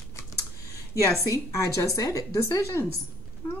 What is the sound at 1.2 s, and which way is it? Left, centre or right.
Speech, left.